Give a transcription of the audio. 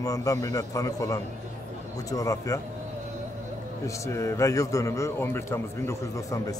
Birine tanık olan bu coğrafya işte ve yıl dönümü 11 Temmuz 1995.